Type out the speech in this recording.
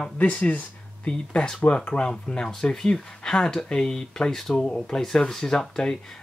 This is the best workaround for now. So if you've had a Play Store or Play Services update